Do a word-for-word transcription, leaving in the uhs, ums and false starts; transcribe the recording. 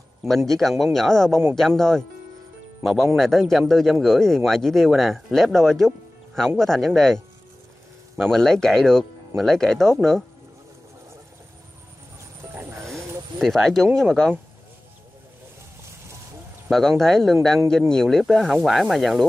Mình chỉ cần bông nhỏ thôi, bông một trăm thôi. Mà bông này tới trăm tư, trăm rưỡi thì ngoài chỉ tiêu rồi nè, lép đâu ba chút, không có thành vấn đề. Mà mình lấy kệ được, mình lấy kệ tốt nữa thì phải trúng nha bà con. Bà con thấy lưng đăng trên nhiều clip đó, không phải mà vàng lúa.